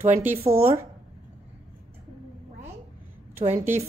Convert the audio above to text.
24. 24.